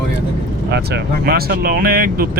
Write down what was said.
আচ্ছা, মাশাআল্লাহ, অনেক দূর।